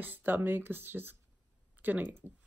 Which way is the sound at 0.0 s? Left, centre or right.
Right.